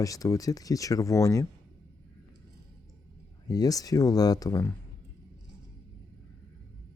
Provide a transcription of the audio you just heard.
Бачите, оці такі червоні. Є з фіолетовим.